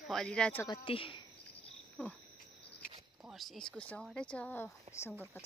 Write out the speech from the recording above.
फलिरहेछ कति। फर्सी इस्कुस झरेछ सुँगुरको।